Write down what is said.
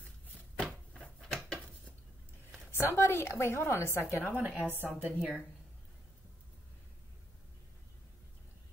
Somebody, wait, hold on a second. I want to ask something here.